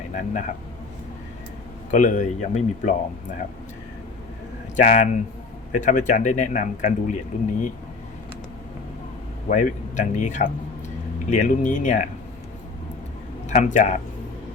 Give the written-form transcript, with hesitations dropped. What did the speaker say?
ยนั้นนะครับ ก็เลยยังไม่มีปลอมนะครับ อาจารย์เพชรทัพอาจารย์ได้แนะนำการดูเหรียญรุ่นนี้ ไว้ดังนี้ครับ เหรียญรุ่นนี้เนี่ยทำจาก